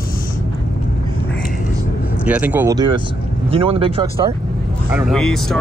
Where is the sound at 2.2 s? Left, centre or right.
Centre.